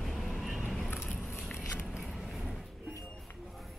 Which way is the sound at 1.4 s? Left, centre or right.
Centre.